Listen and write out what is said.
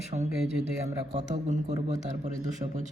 সঙ্গে যদি আমরা কত গুণ করব তারপরে 225।